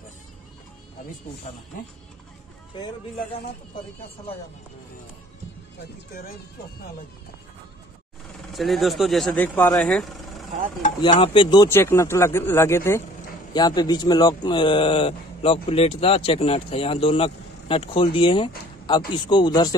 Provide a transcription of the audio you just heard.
अब इसको उठाना है। पैर भी लगाना तो तरीका से लगाना ताकि तेरे भी चोट ना लगे। चलिए दोस्तों, जैसे देख पा रहे हैं यहाँ पे दो चेक नट लगे थे। यहाँ पे बीच में लॉक प्लेट था, चेक नट था। यहाँ दो नट खोल दिए हैं। अब इसको उधर से।